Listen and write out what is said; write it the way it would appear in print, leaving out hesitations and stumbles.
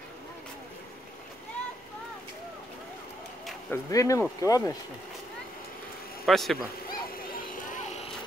Сейчас 2 минутки, ладно еще? Спасибо.